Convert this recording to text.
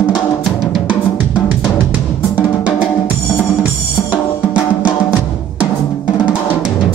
(no speech)